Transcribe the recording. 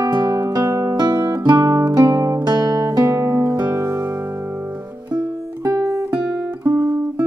(no speech)